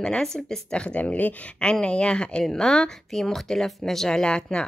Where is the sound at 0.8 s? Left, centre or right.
Left.